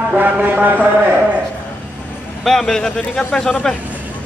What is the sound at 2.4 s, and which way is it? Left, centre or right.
A man's voice, centre.